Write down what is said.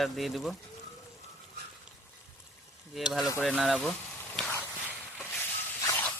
দিয়ে দিব, দিয়ে ভালো করে নাড়াবো।